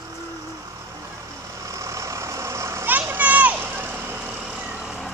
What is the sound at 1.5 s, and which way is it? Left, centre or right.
Vehicle, right.